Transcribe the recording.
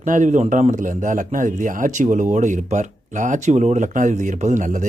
லக்னாதிபதி 1ஆம் இடத்துல இருந்தால் லக்னாதிபதி ஆட்சி வலுவோடு இருப்பார். ஆட்சி வலுவோடு லக்னாதிபதி இருப்பது நல்லது.